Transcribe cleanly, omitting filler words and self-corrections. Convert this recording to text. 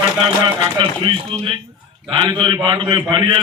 పట్ల కూడా కక్క చూపిస్తుంది. దానితో పాటు మేము పనిచేస్తాం.